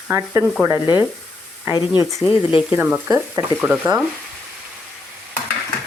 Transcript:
ആട്ടും കുടൽ അരിഞ്ഞു വെച്ച് ഇതിലേക്ക് നമുക്ക് തട്ടിക്കൊടുക്കാം.